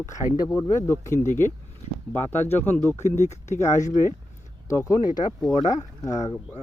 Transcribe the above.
খাইনটা পড়বে দক্ষিণ দিকে। বাতাস যখন দক্ষিণ দিক থেকে আসবে তখন এটা পোয়াটা।